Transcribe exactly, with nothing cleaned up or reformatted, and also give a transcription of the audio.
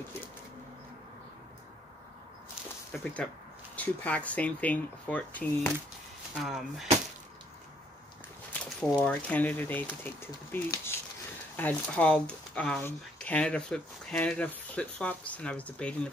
Cute. I picked up two packs, same thing, fourteen, um, for Canada Day to take to the beach. I had hauled um, Canada flip Canada flip-flops, and I was debating if